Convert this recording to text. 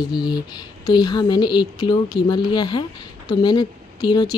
ये। तो यहाँ मैंने 1 किलो कीमा लिया है। तो मैंने तीनों चीज़।